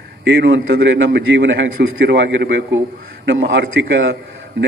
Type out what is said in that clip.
ಏನು ಅಂತಂದರೆ ನಮ್ಮ ಜೀವನ ಹೇಗೆ ಸುಸ್ಥಿರವಾಗಿರಬೇಕು, ನಮ್ಮ ಆರ್ಥಿಕ.